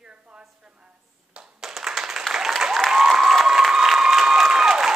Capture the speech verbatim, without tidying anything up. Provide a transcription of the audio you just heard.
Your applause from us.